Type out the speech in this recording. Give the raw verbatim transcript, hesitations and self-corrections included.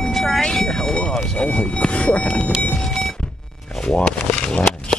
Try. Yeah, it was. Holy crap. Got water on the lens.